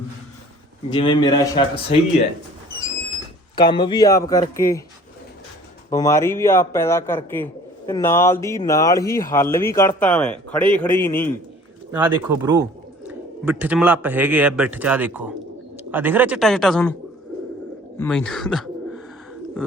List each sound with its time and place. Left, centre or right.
0.9 s a man's voice: centre
3.5 s a man's voice: centre
5.9 s a man's voice: centre
11.9 s speech: centre
17.9 s speech: centre